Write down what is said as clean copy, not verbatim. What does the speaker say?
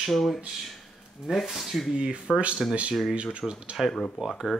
Show it next to the first in the series, which was the Tightrope Walker.